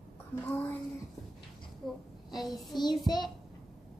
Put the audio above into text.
Come on. And he sees it.